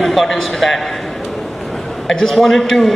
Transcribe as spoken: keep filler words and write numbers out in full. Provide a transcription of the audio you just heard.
In accordance with that. I just wanted to.